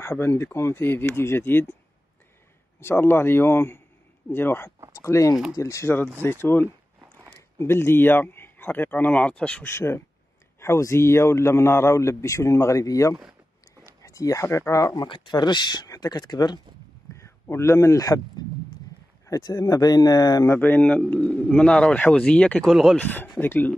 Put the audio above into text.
مرحبا بكم في فيديو جديد. ان شاء الله اليوم ندير واحد التقليم ديال شجرة الزيتون بلدية. حقيقة أنا ما عرفتهاش واش حوزية ولا منارة ولا بيشوني المغربية، حيت هي حقيقة ما كتفرش حتى كتكبر ولا من الحب، حيت ما بين المنارة والحوزية كيكون الغلف، هذيك.